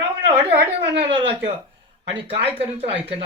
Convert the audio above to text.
हडे हडे म्हणायला लागतं आणि काय करत तर ऐकणार.